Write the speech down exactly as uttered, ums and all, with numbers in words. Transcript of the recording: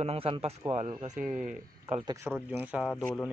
Ng San Pascual kasi Caltex Road yung sa dulo.